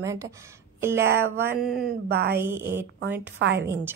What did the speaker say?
11 by 8.5 inch.